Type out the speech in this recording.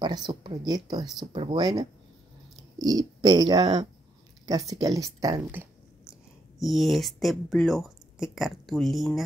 Para sus proyectos es súper buena y pega casi que al instante. Y este blog de cartulina.